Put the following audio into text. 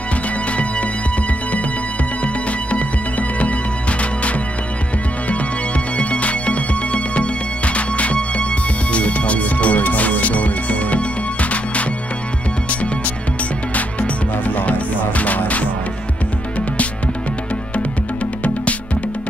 We were told stories, stories, love life, love life.